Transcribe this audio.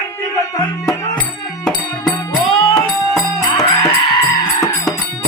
தந்திர.